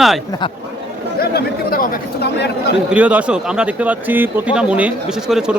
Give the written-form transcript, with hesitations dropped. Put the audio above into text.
নাই। প্রিয় দর্শক, আমরা দেখতে পাচ্ছি প্রতিটা মনে, বিশেষ করে ছোট।